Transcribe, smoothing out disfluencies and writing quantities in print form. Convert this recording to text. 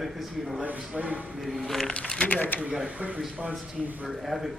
Advocacy and a legislative committee where we've actually got a quick response team for advocacy.